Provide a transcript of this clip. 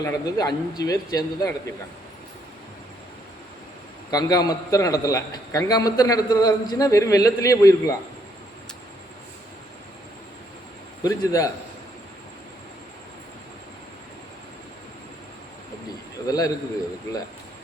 நடந்தது 5 பேர் சேர்ந்து தான் நடத்தியிருக்காங்க. கங்கா மாத்திரம் நடத்தலை. கங்கா மாத்திரம் நடத்துறதா இருந்துச்சுன்னா வெறும் வெள்ளத்திலேயே போயிருக்கலாம். புரிஞ்சுதா? அப்படி அதெல்லாம் இருக்குது அதுக்குள்ள.